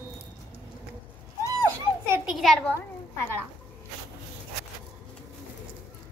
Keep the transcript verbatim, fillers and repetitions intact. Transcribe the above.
ସେତିକି ଛାଡ଼ବ ପାଗଳ।